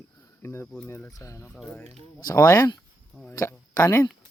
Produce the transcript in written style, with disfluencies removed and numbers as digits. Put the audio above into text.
Inano po nila sa ano, kawayan. Sa kawayan? Oo, Kanin?